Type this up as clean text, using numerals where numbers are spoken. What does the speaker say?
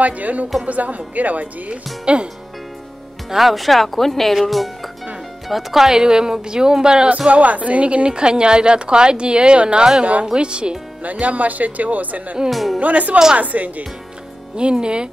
Wagiyeyo nuko mbuze aho mubwira wagiye. Nawe ushaka kuntera urubwa. Tuba twahiriwe mu byumba. Gusa uba wansengeye. Ni Kanyarira twagiyeyo nawe ngo ngwiki. Na Nyamasheke hose na none se uba wansengeye? Nyine.